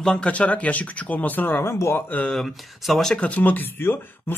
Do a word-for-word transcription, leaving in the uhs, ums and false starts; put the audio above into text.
Kaçarak yaşı küçük olmasına rağmen bu e, savaşa katılmak istiyor.